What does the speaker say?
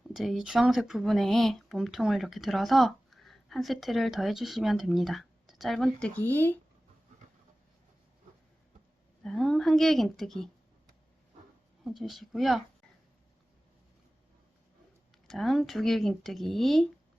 이제 이 주황색 부분에 몸통을 이렇게 들어서 한 세트를 더 해주시면 됩니다. 짧은뜨기, 다음 한 개의 긴뜨기 해주시고요. 다음 두 개의 긴뜨기.